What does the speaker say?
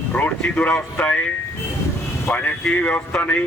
रोडची दुरावस्था आहे, पाण्याची व्यवस्था नाही.